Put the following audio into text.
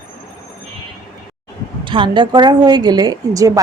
ঠান্ডা করা হয়ে গেলে যে